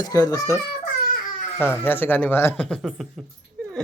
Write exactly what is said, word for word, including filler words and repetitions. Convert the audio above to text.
खेळत बसतो. हां, हे असे गाणे बा.